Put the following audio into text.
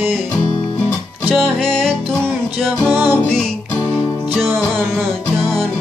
चाहे तुम जहाँ भी जाना जाना।